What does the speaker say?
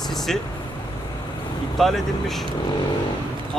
Sisi iptal edilmiş.